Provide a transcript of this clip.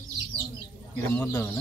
এটার মধ্যে হবে না।